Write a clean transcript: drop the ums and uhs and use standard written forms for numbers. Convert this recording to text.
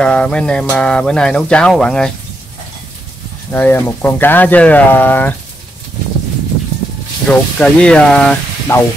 Mấy anh em bữa nay nấu cháo các bạn ơi. Đây là một con cá chứ ruột với đầu.